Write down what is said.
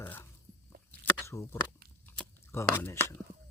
Super combination.